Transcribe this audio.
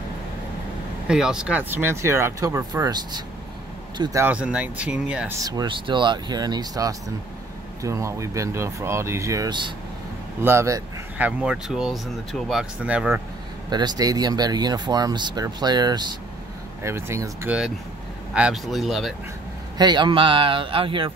Hey y'all, Scott Smith here, October 1st, 2019. Yes, we're still out here in East Austin doing what we've been doing for all these years. Love it. Have more tools in the toolbox than ever. Better stadium, better uniforms, better players. Everything is good. I absolutely love it. Hey, I'm out here.